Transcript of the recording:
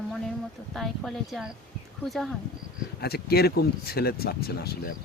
মনের মতো, তাই কলেজে আর খোঁজা হয়নি। আচ্ছা, কিরকম ছেলে চাচ্ছেন আসলে?